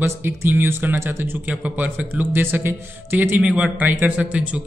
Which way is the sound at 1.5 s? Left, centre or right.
Right.